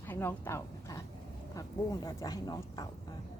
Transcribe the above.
ให้น้องเต่านะคะ ผักบุ้งเราจะให้น้องเต่ามา